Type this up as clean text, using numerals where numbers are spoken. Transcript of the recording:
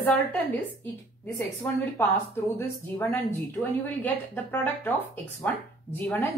Resultant is this x1 will pass through this G1 and G2 and you will get the product of x1, G1 and